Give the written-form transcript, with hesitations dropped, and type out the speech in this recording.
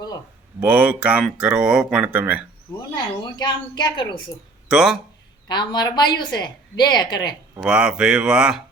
બોલો. બહુ કામ કરો હો પણ તમે. હું ને હું કામ ક્યાં કરું છું? તો? કામ મારા બાયું છે, બે કરે. વાહ ભાઈ વાહ.